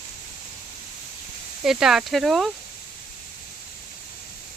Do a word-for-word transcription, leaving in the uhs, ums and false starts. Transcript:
এটা আঠেরো।